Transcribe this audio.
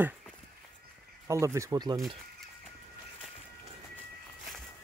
I love this woodland.